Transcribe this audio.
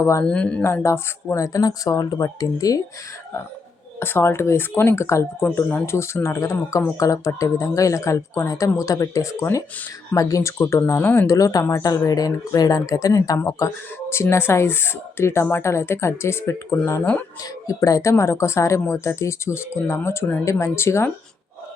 1.5 spoon అయితే నాకు salt పట్టింది. సాల్ట్ వేసుకొని ఇంకా కలుపుకుంటున్నాను. చూస్తున్నారు కదా, ముక్క ముక్కలకు పట్టే విధంగా ఇలా కలుపుకొని అయితే మూత పెట్టేసుకొని మగ్గించుకుంటున్నాను. ఇందులో టమాటాలు వేయడానికి అయితే నేను ఒక చిన్న సైజ్ 3 టమాటాలు అయితే కట్ చేసి పెట్టుకున్నాను. ఇప్పుడైతే మరొకసారి మూత తీసి చూసుకుందాము. చూడండి, మంచిగా.